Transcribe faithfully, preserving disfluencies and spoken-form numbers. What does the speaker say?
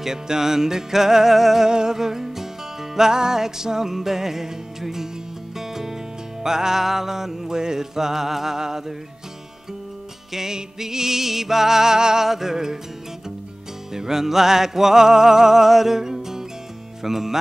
Kept under cover like some bad dream, while unwed fathers can't be bothered. They run like water from a